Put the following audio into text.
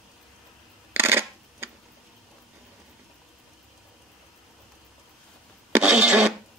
(no speech)